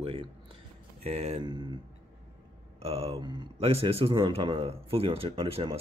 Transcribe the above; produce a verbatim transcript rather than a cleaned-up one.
Way. And um, like I said, this is something I'm trying to fully understand myself.